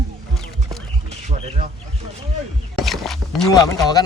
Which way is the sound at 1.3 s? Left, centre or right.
Right.